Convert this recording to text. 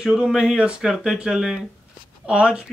शुरू में ही अर्ज करते चलें, आज की।